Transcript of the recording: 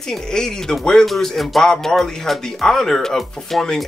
1980, the Wailers and Bob Marley had the honor of performing